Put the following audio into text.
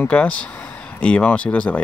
Y vamos a ir desde